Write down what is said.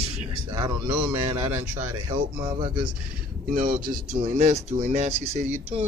I said, I don't know, man. I done try to help motherfuckers, you know, just doing this, doing that. She said, you're doing